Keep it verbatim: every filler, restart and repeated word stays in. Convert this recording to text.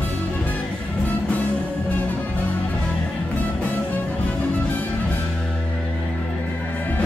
(no speech)